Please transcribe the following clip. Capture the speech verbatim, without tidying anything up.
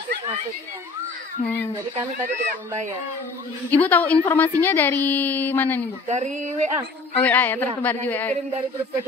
Maksudnya. Hmm. Jadi kami tadi tidak membayar. Ibu tahu informasinya dari mana nih, Bu? Dari W A. Oh, W A ya, tersebar di W A. Kirim dari grup.